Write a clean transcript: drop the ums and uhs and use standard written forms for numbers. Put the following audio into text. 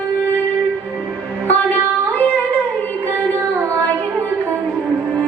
അനായകൈകനായകം.